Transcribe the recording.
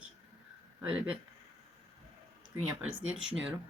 Öyle bir gün yaparız diye düşünüyorum.